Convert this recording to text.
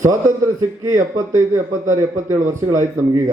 ಸ್ವಾತಂತ್ರ್ಯ ಸಿಕ್ಕಿ 75, 76, 77 ವರ್ಷಗಳಾಯ್ತು ನಮಗೀಗ.